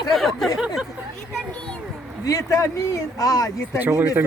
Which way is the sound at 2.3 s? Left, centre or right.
Left.